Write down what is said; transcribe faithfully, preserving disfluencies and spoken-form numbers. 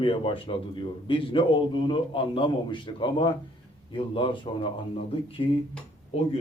Başladı diyor. Biz ne olduğunu anlamamıştık ama yıllar sonra anladık ki o gün.